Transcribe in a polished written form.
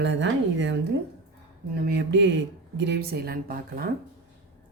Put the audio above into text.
அவ்வளோதான். இதை வந்து நம்ம எப்படி கிரேவி செய்யலான்னு பார்க்கலாம்.